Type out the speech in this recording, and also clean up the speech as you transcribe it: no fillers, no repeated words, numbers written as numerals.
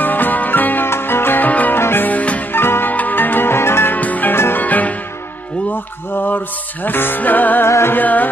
Qulaqlar səsləyər.